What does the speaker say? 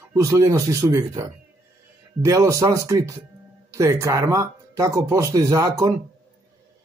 Uslovljenosti subjekta. Delo sanskrit, to je karma, tako postoji zakon.